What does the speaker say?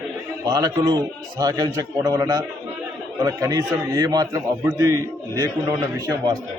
పాలకులు సహకరించకపోవడం వలన వాళ్ళ కనీసం ఏమాత్రం అభివృద్ధి లేకుండా ఉన్న విషయం వాస్తవం.